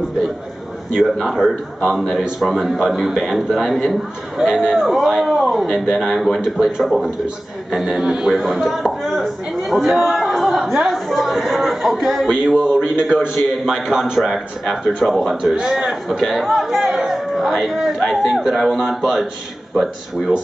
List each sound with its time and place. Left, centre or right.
1.2 s a man's voice: centre
8.0 s speech: centre
8.3 s a man's voice: centre